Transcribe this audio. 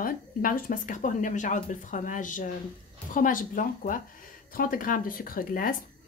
ما عندوش ماسكاربون نرجع نعوض بال fromage، fromage blanc quoi. 30 grammes de sucre glace.